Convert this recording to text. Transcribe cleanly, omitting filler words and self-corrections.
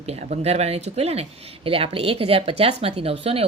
રૂપિયા ભંગારવાળાને ચૂકવેલા ને, એટલે આપણે 1050માંથી 900.